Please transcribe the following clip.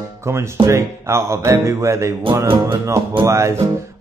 Coming straight out of everywhere they wanna monopolize.